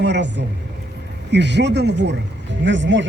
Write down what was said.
Разом. І жоден ворог не зможе.